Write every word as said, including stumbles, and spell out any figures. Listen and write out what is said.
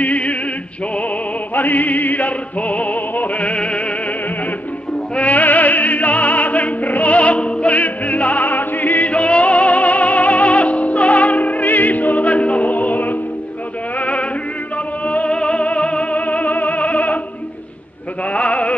Il giovanile ardore e la temprò col placido sorriso dell'amor, dell'amor.